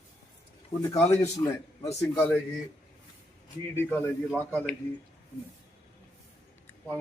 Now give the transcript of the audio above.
కొన్ని కాలేజెస్ ఉన్నాయి, nursing college, GED college, law college ఉన్నాయి.